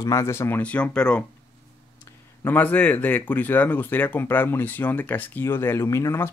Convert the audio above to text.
Más de esa munición, pero nomás de curiosidad me gustaría comprar munición de casquillo de aluminio, nomás.